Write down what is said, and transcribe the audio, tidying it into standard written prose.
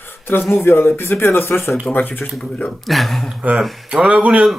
Teraz mówię, ale pisy na straszne, jak to Marcin wcześniej powiedział. Ale ogólnie.